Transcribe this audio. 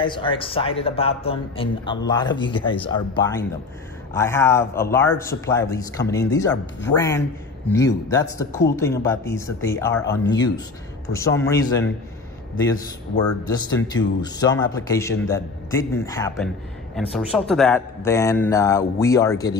Guys are excited about them, and a lot of you guys are buying them. I have a large supply of these coming in. These are brand new. That's the cool thing about these, that they are unused. For some reason, these were destined to some application that didn't happen. And as a result of that, then we are getting